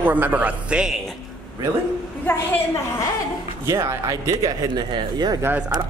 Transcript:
Remember a thing. Really? You got hit in the head. Yeah, I did get hit in the head. Yeah, guys, I